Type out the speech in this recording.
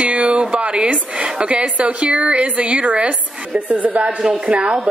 Two bodies. Okay, so here is the uterus. This is a vaginal canal.